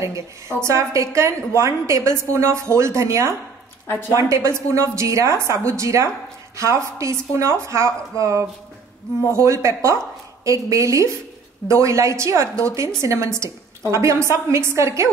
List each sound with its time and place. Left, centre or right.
0.0 s a woman's voice: right
3.8 s speech: left
4.2 s a woman's voice: right